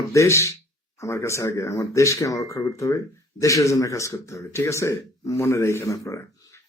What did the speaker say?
দেশ আমার কাছে আগে, আমার দেশকে আমার রক্ষা করতে হবে, দেশের জন্য কাজ করতে হবে, ঠিক আছে? মনে রাখেন আপনারা।